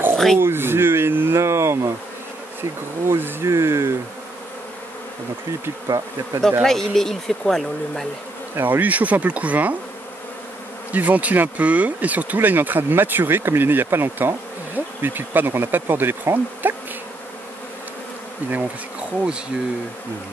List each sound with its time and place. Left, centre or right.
0.4 s speech: right
3.1 s speech: right
5.9 s bee: right
6.6 s speech: centre
8.5 s speech: right
10.9 s speech: centre
18.5 s bee: centre